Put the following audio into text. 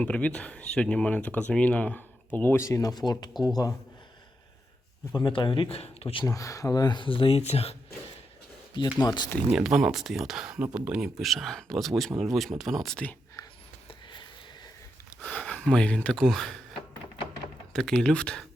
Привіт! Сьогодні в мене така заміна полуосі на Ford Kuga. Не пам'ятаю рік точно, але здається 15-й, ні, 12-й от на поддоні пише 28.08, 12. Має він такий люфт.